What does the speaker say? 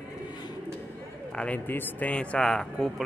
Além disso, tem essa cúpula.